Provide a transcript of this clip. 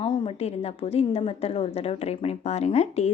மாவு மட்டும் இருந்தால் போதும். இந்த மெத்தடில் ஒரு தடவை ட்ரை பண்ணி பாருங்கள்.